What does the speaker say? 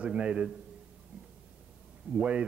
Designated way.